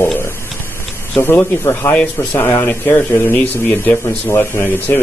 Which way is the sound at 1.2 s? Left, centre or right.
Left.